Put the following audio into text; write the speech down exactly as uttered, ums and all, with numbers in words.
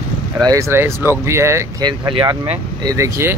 Rice rice लोग भी है खेत खलिहान में। ये देखिए।